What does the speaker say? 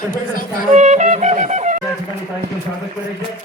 तसेच सामाजिक कार्यकर्ते या ठिकाणी ताईंचे स्वागत करायचे.